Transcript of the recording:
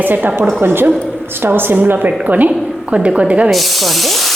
వేసేటప్పుడు కొంచెం స్టవ్ సిమ్లో పెట్టుకొని కొద్ది కొద్దిగా వేసుకోండి.